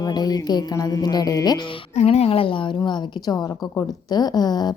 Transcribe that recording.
ഇവിടെ ഈ കേൾക്കണത് ഇതിന്റെ ഇടയിൽ. അങ്ങനെ ഞങ്ങളെല്ലാവരും വാവയ്ക്ക് ചോറൊക്കെ കൊടുത്ത്.